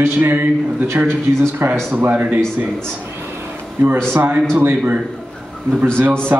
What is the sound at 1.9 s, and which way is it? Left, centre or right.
Speech, right.